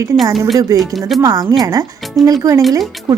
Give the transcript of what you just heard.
ഞാനിവിടെ ഉപയോഗിക്കുന്നത് മാങ്ങയാണ്. നിങ്ങൾക്ക് വേണമെങ്കിൽ.